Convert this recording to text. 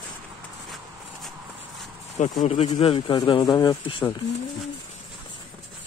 Bak orada güzel bir kardan adam yapmışlar.